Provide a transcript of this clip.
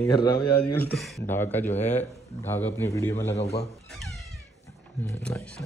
नहीं कर रहा हूँ आजकल तो। ढाका जो है, ढाका अपनी वीडियो में लगा हुआ। नाइस।